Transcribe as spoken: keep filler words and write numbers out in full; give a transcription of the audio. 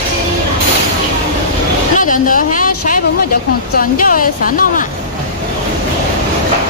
Nó gần đó ha, sai bố mà cho không chọn cho sáng nào mà.